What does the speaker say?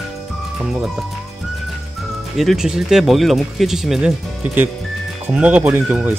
겁먹었다. 얘를 주실 때 먹이를 너무 크게 주시면은 이렇게 겁먹어 버리는 경우가 있어요.